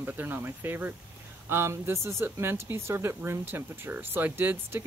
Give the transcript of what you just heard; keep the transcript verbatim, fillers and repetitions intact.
But they're not my favorite. Um, this is meant to be served at room temperature. So I did stick